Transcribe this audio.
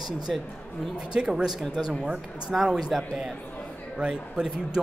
Said, if you take a risk and it doesn't work, it's not always that bad, right? But if you don't